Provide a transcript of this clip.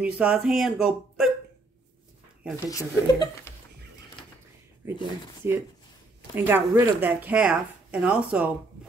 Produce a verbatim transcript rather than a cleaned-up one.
You saw his hand go boop. I got a picture of it right here. Right there. See it? And got rid of that calf and also